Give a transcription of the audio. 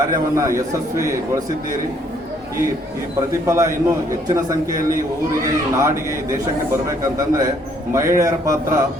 ಕಾರ್ಯವನ್ನು ಯಶಸ್ವಿಗೊಳಿಸಿದ್ದೀರಿ. ಈ ಪ್ರತಿಫಲ ಇನ್ನೂ ಹೆಚ್ಚಿನ ಸಂಖ್ಯೆಯಲ್ಲಿ ಊರಿಗೆ, ಈ ನಾಡಿಗೆ, ಈ ದೇಶಕ್ಕೆ ಬರಬೇಕಂತಂದ್ರೆ ಮಹಿಳೆಯರ ಪಾತ್ರ.